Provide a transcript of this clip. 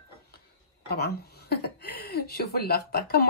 طبعا شوفوا اللقطة كم.